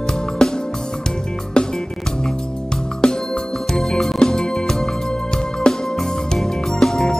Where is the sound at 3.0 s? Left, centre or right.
Centre.